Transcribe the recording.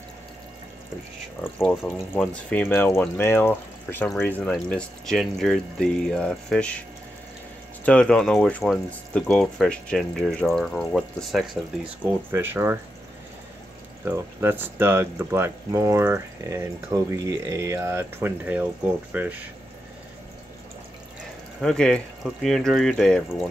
which are both of them. One's female, one male. For some reason I misgendered the fish. Still don't know which ones the goldfish genders are or what the sex of these goldfish are. So that's Doug, the black Moor, and Kobe, a twin-tail goldfish. Okay, hope you enjoy your day, everyone.